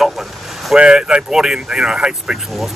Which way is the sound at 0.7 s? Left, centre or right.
Centre.